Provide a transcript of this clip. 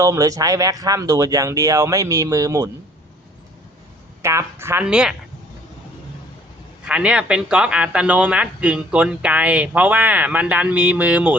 มหรือใช้แวคคัมดูดอย่างเดียวไม่มีมือหมุน กับคันเนี้ยเป็นก๊อกอัตโนมัติกึ่งกลไก เพราะว่ามันดันมีมือหมุน